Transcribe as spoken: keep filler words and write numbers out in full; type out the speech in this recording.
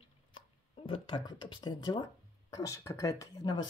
Вот так вот обстоят дела. Каша какая-то, я на вас.